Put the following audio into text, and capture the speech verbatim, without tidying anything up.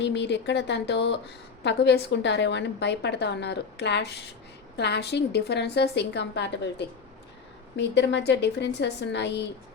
మీరు ఎక్కడ తనతో తగు వేసుకుంటారేమో అని భయపడతా ఉన్నారు. Clash clashing differences, incompatibility. మీ ఇద్దరి మధ్య డిఫరెన్సెస్ ఉన్నాయి.